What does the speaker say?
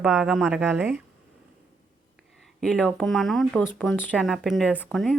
బాగా మరగాలి. ఈలోపు మనం 2 స్పూన్స్ శనగపిండి వేసుకుని.